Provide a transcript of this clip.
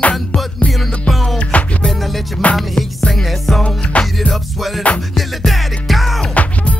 Nothing but meat on the bone. You better not let your mama hear you sing that song. Beat it up, sweat it up, little daddy gone.